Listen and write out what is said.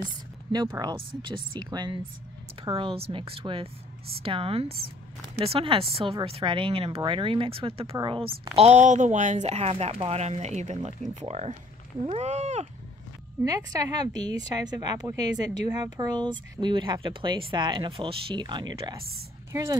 No pearls, just sequins. Pearls mixed with stones. This one has silver threading and embroidery mixed with the pearls. All the ones that have that bottom that you've been looking for. Next, I have these types of appliques that do have pearls. We would have to place that in a full sheet on your dress. Here's